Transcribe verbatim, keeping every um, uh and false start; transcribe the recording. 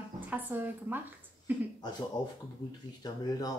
Tasse gemacht. Also aufgebrüht riecht er milder.